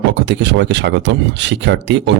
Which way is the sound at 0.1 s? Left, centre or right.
Right.